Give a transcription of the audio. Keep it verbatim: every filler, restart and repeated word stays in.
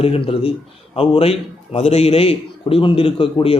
வருகின்றது. அவ்வுரை மதுரையிலே குடிகொண்டிருக்கக்கூடிய.